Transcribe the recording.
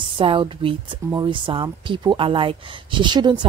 Side with Mauricean. People are like, she shouldn't